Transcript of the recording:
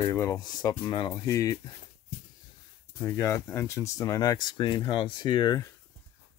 Very little supplemental heat. We got entrance to my next greenhouse here.